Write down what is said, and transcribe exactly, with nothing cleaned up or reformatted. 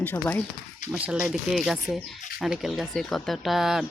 সবাই মাশাআল্লাহ, এদিকে গাছে নারিকেল গাছে কতটা।